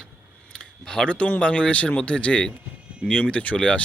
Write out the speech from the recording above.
ভারত এবং বাংলাদেশের মধ্যে যে নিয়মিত চলে আসে।